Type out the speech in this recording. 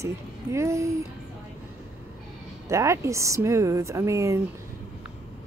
Yay. That is smooth. I mean,